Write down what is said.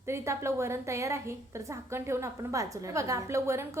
तर इथं आपलं वरण तयार आहे. तर झाकण ठेवून आपण बाजूला बघा आपलं वरण.